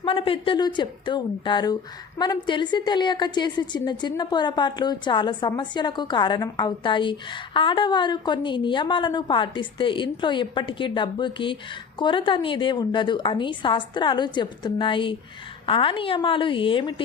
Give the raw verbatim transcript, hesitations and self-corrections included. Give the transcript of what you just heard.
మన పెద్దలు చెప్తూ ఉంటారు. మనం తెలిసి తెలియక చేసే చిన్న చిన్న పొరపాట్లు చాలా సమస్యలకు కారణం అవుతాయి. ఆడవారు కొన్ని నియమాలను పాటిస్తే ఇంట్లో ఎప్పటికీ డబ్బుకి కొరత అనేదే ఉండదు అని శాస్త్రాలు చెప్తున్నాయి. ఆ నియమాలు ఏమిటి?